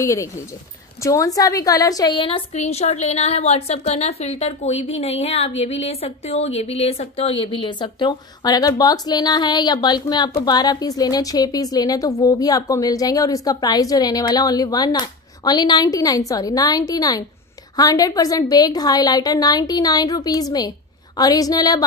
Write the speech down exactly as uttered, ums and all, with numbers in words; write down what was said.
ये देख लीजिए, जोन सा भी कलर चाहिए ना, स्क्रीनशॉट लेना है, व्हाट्सअप करना है, फिल्टर कोई भी नहीं है। आप ये भी ले सकते हो, ये भी ले सकते हो और ये भी ले सकते हो। और अगर बॉक्स लेना है या बल्क में आपको बारह पीस लेने हैं, छह पीस लेने हैं, तो वो भी आपको मिल जाएंगे। और इसका प्राइस जो रहने वाला only one only ninety nine sorry ninety nine hundred percent baked highlighter ninety nine rupees में, ओरिजिनल है।